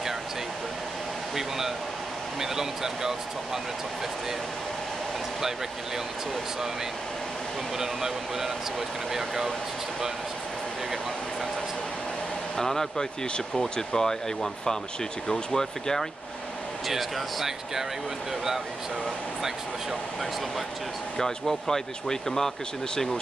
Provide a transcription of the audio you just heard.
Guaranteed, but we want to, I mean, the long-term goal is top 100, top 50, and to play regularly on the tour. So, I mean, Wimbledon or no Wimbledon, that's always going to be our goal, and it's just a bonus if we do get one, it'll be fantastic. And I know both of you supported by A1 Pharmaceuticals. Word for Gary? Cheers, guys. Thanks, Gary. We wouldn't do it without you, so thanks for the shot. Thanks a lot, mate. Cheers. Guys, well played this week, and Marcus in the singles.